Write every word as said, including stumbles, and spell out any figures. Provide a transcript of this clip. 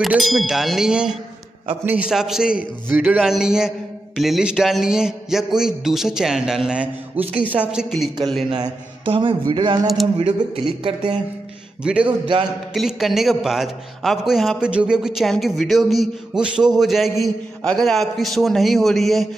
Video इसमें डालनी है, अपने हिसाब से वीडियो डालनी है, प्लेलिस्ट डालनी है या कोई दूसरा चैनल डालना है, उसके हिसाब से क्लिक कर लेना है। तो हमें वीडियो डालना है तो हम वीडियो पे क्लिक करते हैं। वीडियो को डाल क्लिक करने के बाद आपको यहाँ पे जो भी आपकी चैनल की वीडियो होगी वो शो हो जाएगी। अगर आपकी शो नहीं हो रही है।